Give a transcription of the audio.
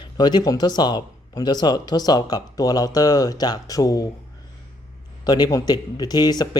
โดยที่ผมทดสอบ ผมจะทดสอบกับตัวเราเตอร์จาก True ตัวนี้ผมติดอยู่ที่สเป